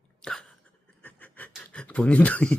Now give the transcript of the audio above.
본인도.